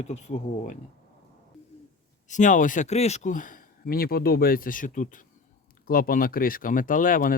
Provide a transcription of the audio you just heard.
Обслуговування. Сняв ось кришку. Мені подобається, що тут клапана кришка металева, не